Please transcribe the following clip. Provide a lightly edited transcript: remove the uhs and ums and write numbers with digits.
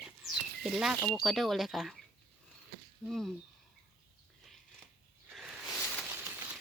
เห็นรากอะโวคาโดเลยค่ะ